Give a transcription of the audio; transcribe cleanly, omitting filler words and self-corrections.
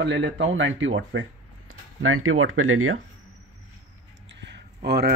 ले लेता हूँ 90 वाट पे, 90 वाट पे ले लिया। और।